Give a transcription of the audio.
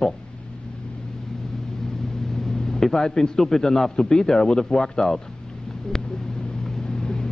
If I had been stupid enough to be there, I would have walked out.